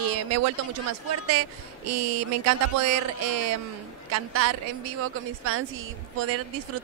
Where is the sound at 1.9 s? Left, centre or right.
Right.